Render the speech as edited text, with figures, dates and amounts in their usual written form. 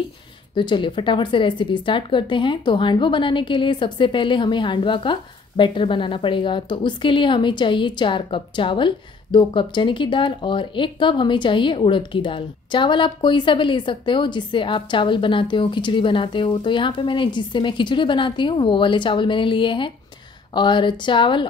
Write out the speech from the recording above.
तो चलिए फटाफट से रेसिपी स्टार्ट करते हैं। तो हांडवो बनाने के लिए सबसे पहले हमें हांडवा का बैटर बनाना पड़ेगा। तो उसके लिए हमें चाहिए 4 कप चावल, 2 कप चने की दाल और 1 कप हमें चाहिए उड़द की दाल। चावल आप कोई सा भी ले सकते हो जिससे आप चावल बनाते हो, खिचड़ी बनाते हो। तो यहाँ पे मैंने जिससे मैं खिचड़ी बनाती हूँ वो वाले चावल मैंने लिए हैं। और चावल